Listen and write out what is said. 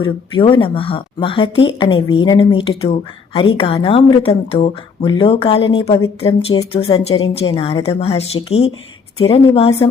గురుభ్యో నమః. మహతి అనే వీణను మీటుతూ హరిగానామృతంతో ముల్లోకాలని పవిత్రం చేస్తూ సంచరించే నారద మహర్షికి స్థిర నివాసం.